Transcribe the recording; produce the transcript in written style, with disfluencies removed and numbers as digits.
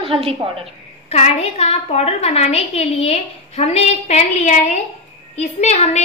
हल्दी पाउडर। काढ़े का पाउडर बनाने के लिए हमने एक पैन लिया है। इसमें हमने